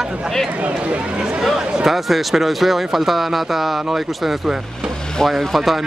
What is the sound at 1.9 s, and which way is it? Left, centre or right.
Speech, centre.